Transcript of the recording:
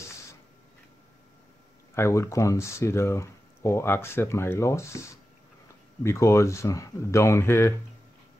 I would consider or accept my loss, because down here.